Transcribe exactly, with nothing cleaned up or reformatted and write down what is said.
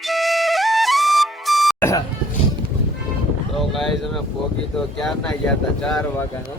તો ગાઈઝ, અમે પોગી તો ક્યારના ગયા હતા, ચાર વાગ્યાના.